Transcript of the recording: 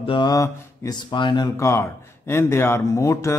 The spinal cord, and they are motor.